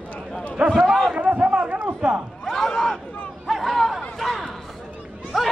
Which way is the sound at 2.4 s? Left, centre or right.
Centre.